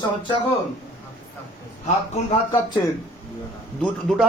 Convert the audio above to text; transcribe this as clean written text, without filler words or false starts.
হচ্ছে এখন? হাত কোন হাত কাঁপছে? দুটো।